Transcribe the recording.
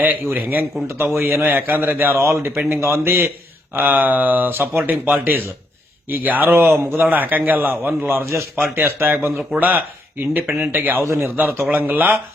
ಇವ್ರು ಹೆಂಗ್ ಕುಂಟತಾವೋ ಏನೋ. ಯಾಕಂದ್ರೆ they are all depending on the supporting parties. ಈಗ ಯಾರೋ ಮುಗ್ದಾಡ ಹಾಕಂಗಿಲ್ಲ. ಒಂದ್ ಲಾರ್ಜೆಸ್ಟ್ ಪಾರ್ಟಿ ಅಷ್ಟೇ ಆಗಿ ಬಂದ್ರು ಕೂಡ ಇಂಡಿಪೆಂಡೆಂಟ್ ಆಗಿ ಯಾವುದು ನಿರ್ಧಾರ ತಗೊಳಂಗಿಲ್ಲ.